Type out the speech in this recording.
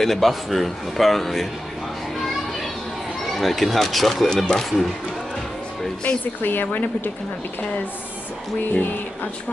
In the bathroom, apparently. Like, you can have chocolate in the bathroom. Space. Basically, yeah, we're in a predicament because we are trying.